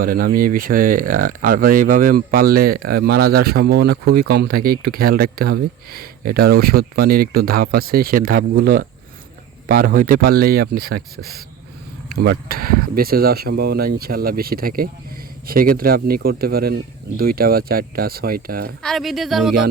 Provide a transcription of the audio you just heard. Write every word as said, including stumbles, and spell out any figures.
পারেন। আমি এই বিষয়ে আবার এইভাবে পারলে মারা যাওয়ার সম্ভাবনা খুবই কম থাকে, একটু খেয়াল রাখতে হবে। এটার ওষুধ পানির একটু ধাপ আছে, সে ধাপগুলো পার হইতে পারলেই আপনি সাকসেস, বাট বেঁচে যাওয়ার সম্ভাবনা ইনশাল্লাহ বেশি থাকে। সেক্ষেত্রে আপনি করতে পারেন দুইটা বা চারটা ছয়টা আর বিদেশ যাওয়ার মুরগি। মতো।